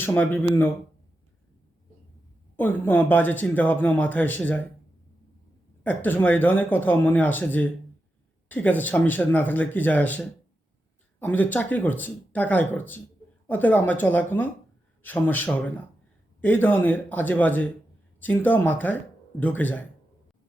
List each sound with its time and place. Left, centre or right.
0.0 s speech: centre
2.6 s speech: centre
5.8 s speech: centre